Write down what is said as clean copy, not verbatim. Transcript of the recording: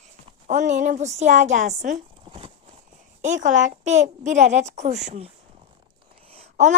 Onun yerine bu siyah gelsin. İlk olarak bir adet kurşun. Ondan